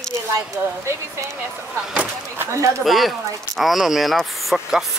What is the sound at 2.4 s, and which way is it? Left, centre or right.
Speech, right.